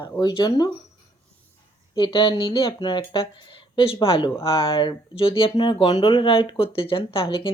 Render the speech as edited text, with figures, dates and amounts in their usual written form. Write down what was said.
ওই জন্য এটা নিলে আপনার একটা বেশ ভালো। আর যদি আপনারা গন্ডোলা রাইড করতে চান তাহলে কিন্তু।